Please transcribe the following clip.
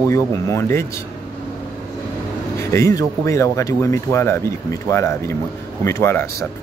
Y'obummonde egi eyinza okubeera wakati w'emitwalo 20 ku mitwalo 20 ku mitwalo 30.